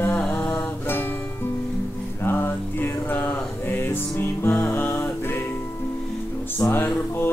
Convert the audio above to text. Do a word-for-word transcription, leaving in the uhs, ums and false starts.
La tierra es mi madre, los árboles.